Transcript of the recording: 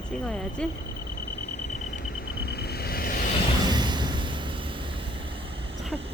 찍어야지.